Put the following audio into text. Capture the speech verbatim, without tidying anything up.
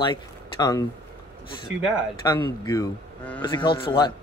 Like tongue. Well, too bad. Tongue goo. What's it called? Saliva.